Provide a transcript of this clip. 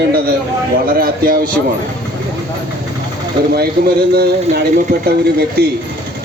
വളരെ അത്യാവശ്യമാണ്. ഒരു മയക്കുമരുന്ന് അടിമപ്പെട്ട ഒരു വ്യക്തി.